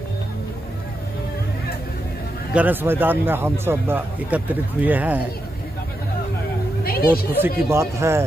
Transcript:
गणेश मैदान में हम सब एकत्रित हुए हैं। बहुत खुशी की बात है।